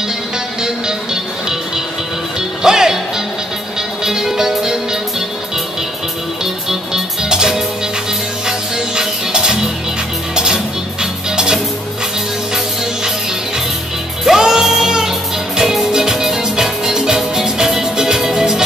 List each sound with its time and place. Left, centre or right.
2.6 s music: centre
4.0 s music: centre
6.4 s music: centre
14.2 s music: centre